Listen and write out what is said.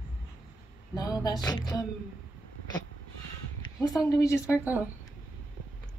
No, that should come. What song did we just work on?